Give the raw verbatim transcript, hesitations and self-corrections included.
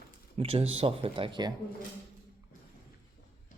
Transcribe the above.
Znaczy sofy takie.